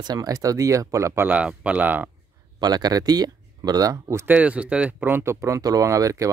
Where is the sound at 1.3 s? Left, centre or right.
Right.